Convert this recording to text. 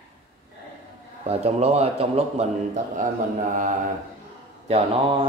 Và trong lúc mình chờ nó.